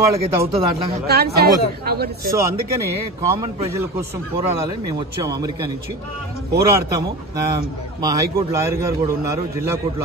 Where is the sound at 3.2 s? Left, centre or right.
Centre.